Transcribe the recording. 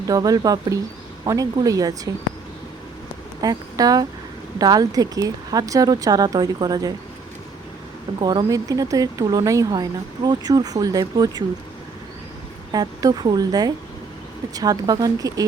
Double পাপড়ি, অনেকগুলোই আছে। একটা ডাল থেকে হাজারো চারা তৈরি করা যায়। গরমের দিনে তো এর তুলনাই হয় না, প্রচুর ফুল দেয়, প্রচুর, এত ফুল দেয়। ছাদ বাগানকে।